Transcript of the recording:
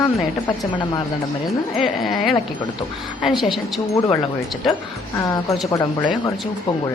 നന്നായിട്ട് പച്ചമണം മാറുന്നിടം വരെ ഒന്ന് ഇളക്കി കൊടുത്തു. അതിനുശേഷം ചൂടുവെള്ളം ഒഴിച്ചിട്ട് കുറച്ച് കുടംപുളിയും കുറച്ച് ഉപ്പും കൂടി.